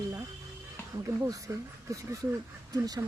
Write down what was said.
আমাকে বলছে কিছু কিছু জিনিস।